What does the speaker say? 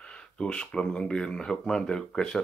duşuşyklarymyzyň birinde hökman degip geçeris.